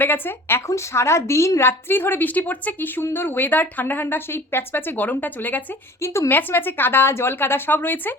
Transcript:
গেছে। এখন সারা দিন রাত্রি ধরে বৃষ্টি পড়ছে, কি সুন্দর ওয়েদার, ঠান্ডা ঠান্ডা, সেই প্যাচ প্যাচে গরমটা চলে গেছে, কিন্তু ম্যাচ ম্যাচে কাদা জল কাদা সব রয়েছে।